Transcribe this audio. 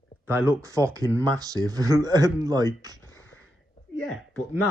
They look fucking massive and like, yeah, but no.